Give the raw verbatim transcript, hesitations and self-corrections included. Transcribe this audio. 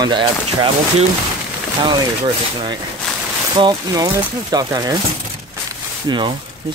I have to travel to. I don't think it's worth it tonight. Well, you know, there's some stuff down here. You know, there's